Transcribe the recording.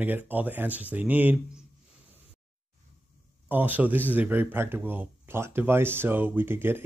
To get all the answers they need. Also, this is a very practical plot device, so we could get